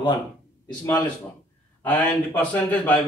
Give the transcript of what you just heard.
One, the smallest one, and the percentage by.